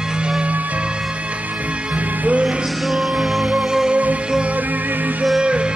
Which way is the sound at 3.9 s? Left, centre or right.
Right.